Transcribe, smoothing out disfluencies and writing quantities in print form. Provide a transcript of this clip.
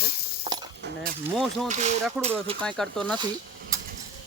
અને હું શું તે રખડું રહ્યો છું, કાંઈ કરતો નથી.